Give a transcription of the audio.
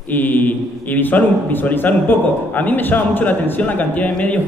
Y visualizar un poco. A mí me llama mucho la atención la cantidad de medios.